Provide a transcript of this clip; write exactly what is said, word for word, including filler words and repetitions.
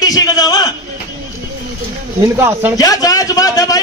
सी गजावा इनका आसन क्या जायज बात है भाई।